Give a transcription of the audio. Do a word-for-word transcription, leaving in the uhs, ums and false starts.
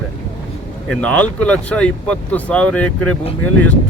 ಈ ನಾಲ್ಕು ಲಕ್ಷ ಇಪ್ಪತ್ತು ಸಾವಿರ ಎಕರೆ ಭೂಮಿಯಲ್ಲಿ ಎಷ್ಟು.